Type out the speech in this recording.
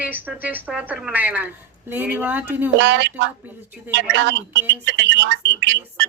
స్తుతి స్తోత్రము నాయన. లేని వాటిని ఉన్నట్టుగా పిలుచు దేవా, నీకే స్తుతి, స్తుతి.